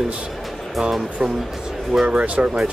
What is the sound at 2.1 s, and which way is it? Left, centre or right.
Speech, right.